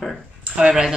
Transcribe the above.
However, I